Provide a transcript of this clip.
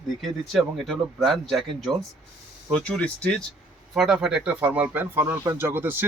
দেখিয়ে দিচ্ছি। এবং এটা হলো brand Jack and Jones, প্রচুর স্টিচ, ফাটাফাটি একটা formal pant. Formal pant জগতের।